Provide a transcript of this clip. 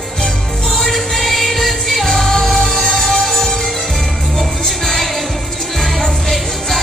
Voor de vele tiran. Poffertje meiden,